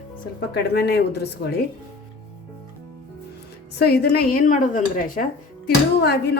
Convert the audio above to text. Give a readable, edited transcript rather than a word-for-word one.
ಸ್ವಲ್ಪ ಕಡಿಮೆನೇ ಉದುರಿಸ್ಕೊಳ್ಳಿ. ಸೊ ಇದನ್ನು ಏನು ಮಾಡೋದಂದರೆ ಆಶಾ, ತೆಳುವಾಗಿ.